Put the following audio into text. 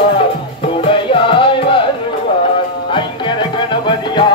துணையாய் வருவார் ஐங்கர கணபதியா.